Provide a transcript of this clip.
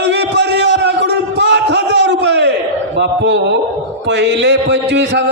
परिवाराकडून 5000 रुपये. बापू, पहिले 25,000.